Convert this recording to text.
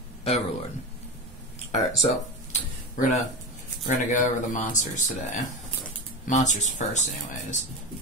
Overlord. Alright, so we're gonna go over the monsters today. Monsters first, anyways.